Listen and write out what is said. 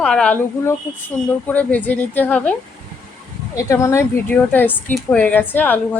আর আলুগুলো খুব সুন্দর করে ভেজে নিতে হবে। এটা মনে হয় ভিডিওটা স্কিপ হয়ে গেছে। আলু।